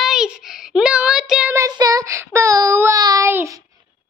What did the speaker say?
Not my eyes.